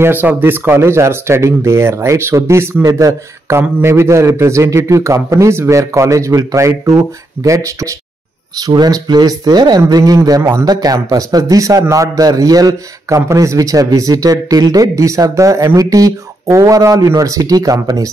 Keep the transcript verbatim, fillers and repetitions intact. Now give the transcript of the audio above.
Of this college are studying there, right? So this may the maybe the representative companies where college will try to get students placed there and bringing them on the campus. But these are not the real companies which have visited till date. These are the M I T overall university companies.